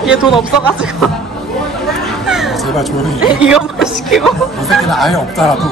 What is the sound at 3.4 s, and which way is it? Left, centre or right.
Speech, centre.